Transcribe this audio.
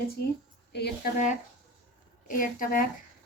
এই একটা ব্যাগ, এই একটা ব্যাগ।